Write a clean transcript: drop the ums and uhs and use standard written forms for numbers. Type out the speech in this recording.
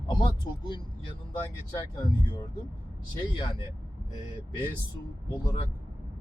Ama TOGG'un yanından geçerken hani gördüm. Şey yani B SUV olarak.